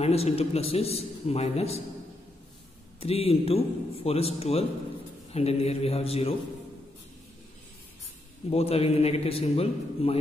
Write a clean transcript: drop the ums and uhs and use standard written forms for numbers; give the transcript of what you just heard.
Minus into plus is minus, 3 into 4 is 12, and then here we have 0. Both having the negative symbol,